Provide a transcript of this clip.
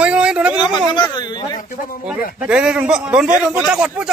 De, de, donbo, donbo, donbo, jak watbo, jak.